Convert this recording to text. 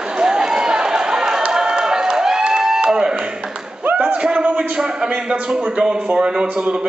All right. That's kind of what we try. I mean, that's what we're going for. I know it's a little bit.